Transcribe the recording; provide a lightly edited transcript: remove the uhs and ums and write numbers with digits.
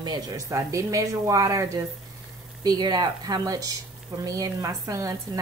Measure. So I didn't measure water, I just figured out how much for me and my son tonight.